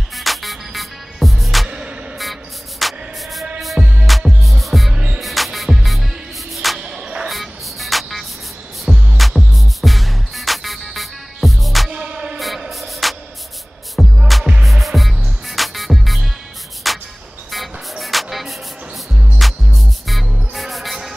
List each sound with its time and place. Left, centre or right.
0.1 s music: centre
1.7 s music: right
2.8 s music: centre
3.8 s music: centre
4.4 s music: centre
4.9 s music: right
5.2 s music: centre
6.8 s music: centre
7.2 s music: centre
11.9 s music: centre
12.4 s music: centre
16.8 s a sound: centre
17.5 s music: centre